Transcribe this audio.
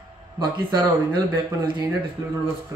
बाकी सारा original, back panel change है, डिस्प्ले में थोड़ा बहुत।